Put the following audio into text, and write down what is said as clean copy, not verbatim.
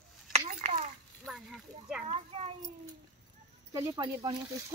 नहीं तो बांधा के जान। चलिए पढ़िए बढ़िया से।